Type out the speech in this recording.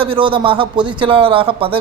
விரோதமாக பொதுச் செயலாளராக பதவி.